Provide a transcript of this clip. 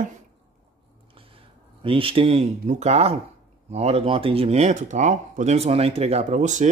A gente tem no carro, na hora de um atendimento e tal, podemos mandar entregar para você.